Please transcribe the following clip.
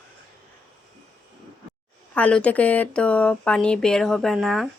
আলু থেকে তো পানি বের হবে না।